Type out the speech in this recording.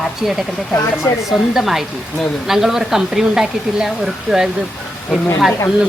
കാച്ചിയെടുക്കേണ്ട തൈലമാണ് സ്വന്തമായിട്ട്. ഞങ്ങൾ ഒരു കമ്പനി ഉണ്ടാക്കിയിട്ടില്ല, ഒരു ഇത് ഒന്നും.